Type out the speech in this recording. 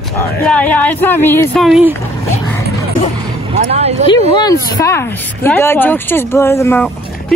Yeah, it's not me, it's not me. He runs fast. The jokes just blur them out.